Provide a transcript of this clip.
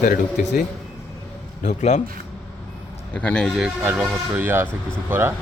ভিতরে ঢুকতেছি, ঢুকলাম। এখানে এই যে আসবাবপত্র ইয়া আছে কিছু করা।